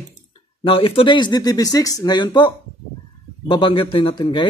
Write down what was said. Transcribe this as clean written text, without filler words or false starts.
Now, if today is DTB 6, ngayon po, babanggitin natin guys.